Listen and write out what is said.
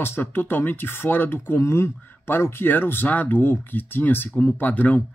Totalmente fora do comum para o que era usado ou que tinha-se como padrão.